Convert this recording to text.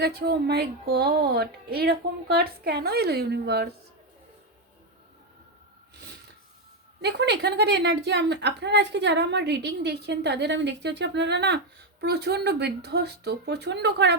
গেছে। ও মাই গড, এইরকম কার্ডস কেন এলো ইউনিভার্স? দেখুন এখানকার এনার্জি, আপনারা আজকে যারা আমার রিডিং দেখছেন তাদের আমি দেখতে পাচ্ছি আপনারা না প্রচণ্ড বিধ্বস্ত, প্রচণ্ড খারাপ।